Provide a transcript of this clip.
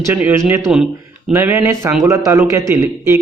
सिंचन योजनेतून नव्याने सांगोला तालुक्यातील.